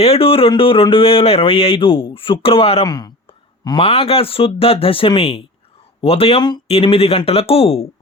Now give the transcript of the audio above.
7/2/2025 శుక్రవారం మాఘశుద్ధ దశమి ఉదయం 8 గంటలకు.